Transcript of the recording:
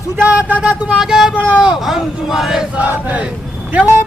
सुजात दादा, तुम आगे बढ़ो, हम तुम्हारे साथ हैं. देवा.